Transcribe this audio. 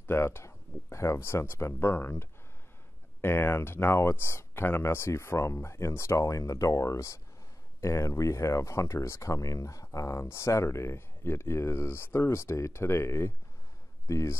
that have since been burned. And now it's kind of messy from installing the doors. And we have hunters coming on Saturday. It is Thursday today. These